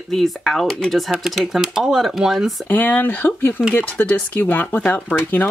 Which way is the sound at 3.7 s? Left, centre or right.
Left.